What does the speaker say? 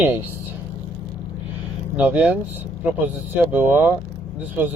Miejsc. No więc propozycja była dyspozycja.